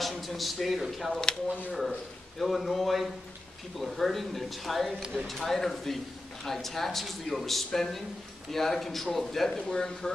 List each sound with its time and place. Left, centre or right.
0.0 s a man's voice: centre
9.7 s speech: left